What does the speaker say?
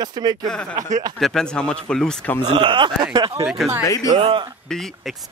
Just to make it. Depends how much فلوس comes into the bank, because babies be expensive.